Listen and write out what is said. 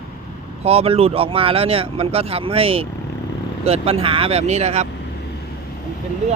พอมันหลุดออกมาแล้วเนี่ย มันก็ทำให้ เกิดปัญหาแบบนี้นะครับ มันเป็นเรื่อง